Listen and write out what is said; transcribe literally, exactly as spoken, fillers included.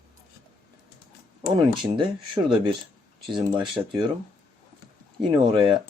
Onun için de şurada bir çizim başlatıyorum. Yine oraya.